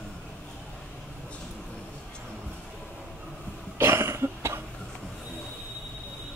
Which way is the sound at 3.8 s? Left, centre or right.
Right.